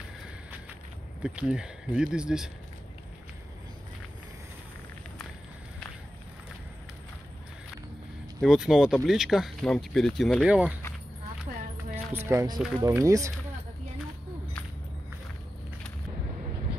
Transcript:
Такие виды здесь. И вот снова табличка. Нам теперь идти налево. Спускаемся туда вниз.